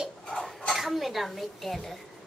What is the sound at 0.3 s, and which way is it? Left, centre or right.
Dishes, centre.